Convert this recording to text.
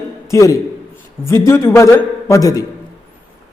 Theory, વિદ્યુત વિભાજન પદ્ધતિ.